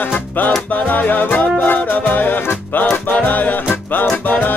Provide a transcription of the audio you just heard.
bambaraja, bambaraja, bambaraja, bambaraja.